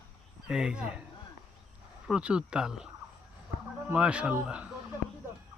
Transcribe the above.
এই যে প্রচুর তাল, মাশাআল্লাহ।